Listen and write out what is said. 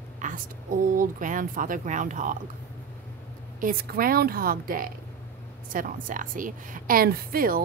Asked old Grandfather Groundhog. It's Groundhog Day, said Aunt Sassy, and Phil